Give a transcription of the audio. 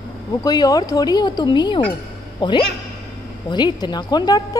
वो कोई और थोड़ी हो, तुम ही हो। अरे अरे इतना कौन डांटता।